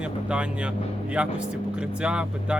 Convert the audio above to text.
Питання якості покриття, питання.